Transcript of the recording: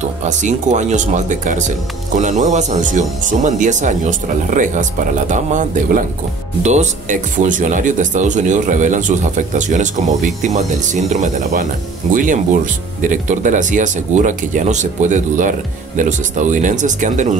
A 5 años más de cárcel. Con la nueva sanción, suman 10 años tras las rejas para la dama de blanco. Dos exfuncionarios de Estados Unidos revelan sus afectaciones como víctimas del síndrome de La Habana. William Burns, director de la CIA, asegura que ya no se puede dudar de los estadounidenses que han denunciado.